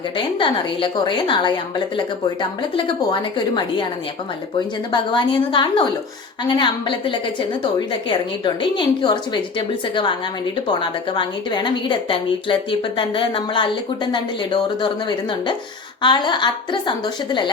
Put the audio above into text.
കേട്ടോ. എന്താണെന്നറിയില്ല, കുറെ നാളായി അമ്പലത്തിലൊക്കെ പോയിട്ട് അമ്പലത്തിലൊക്കെ പോകാനൊക്കെ ഒരു മടിയാണെന്നേ. അപ്പം വല്ലപ്പോഴും ചെന്ന് ഭഗവാനെ ഒന്ന് കാണണമല്ലോ. അങ്ങനെ അമ്പലത്തിലൊക്കെ ചെന്ന് തൊഴുതൊക്കെ ഇറങ്ങിയിട്ടുണ്ട്. ഇനി എനിക്ക് കുറച്ച് വെജിറ്റബിൾസ് ഒക്കെ വാങ്ങാൻ വേണ്ടിയിട്ട് പോകണം. അതൊക്കെ വാങ്ങിയിട്ട് വേണം വീടെത്താൻ. വീട്ടിലെത്തിയപ്പോ തന്നെ നമ്മൾ അല്ലുക്കുട്ടൻ തണ്ടില്ലേ, ഡോറ് തുറന്ന് വരുന്നുണ്ട്. ആള് അത്ര സന്തോഷത്തിലല്ല.